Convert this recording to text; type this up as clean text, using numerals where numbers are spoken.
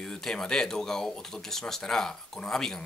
いうテーマで動画をお届けしましたら、このアビガン。